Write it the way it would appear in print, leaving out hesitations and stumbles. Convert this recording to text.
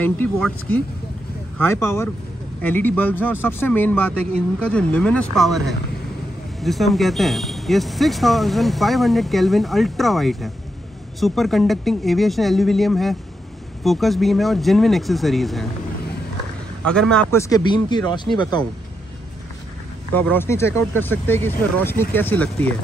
90 watts की high power LED bulbs हैं। और सबसे मेन बात है कि इनका जो ल्यूमिनस पावर है जिसे हम कहते हैं, ये 6500 kelvin ultra white है, super conducting aviation aluminium है, फोकस बीम है और जेन्युइन एक्सेसरीज है। अगर मैं आपको इसके बीम की रोशनी बताऊं तो आप रोशनी चेकआउट कर सकते हैं कि इसमें रोशनी कैसी लगती है।